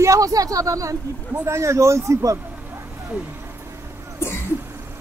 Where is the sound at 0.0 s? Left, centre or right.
Right.